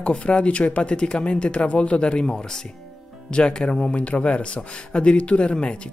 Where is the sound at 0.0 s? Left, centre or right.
Left.